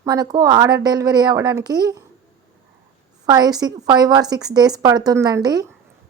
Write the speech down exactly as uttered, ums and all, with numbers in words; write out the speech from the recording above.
మనకు order delivery అవ్వడానికి five six five or six days పడుతుందండి.